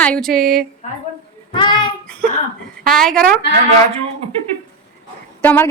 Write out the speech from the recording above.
આવ્યું છે. હાય કરો. રાજુ. તમારે.